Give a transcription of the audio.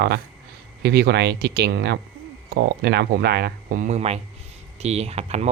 นะ พี่ๆคนไหนที่เก่งนะครับ ก็แนะนำผมได้นะ ผมมือใหม่ ที่หัดพันหม้อ